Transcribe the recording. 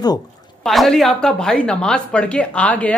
तो फाइनली आपका भाई नमाज पढ़ के आ गया।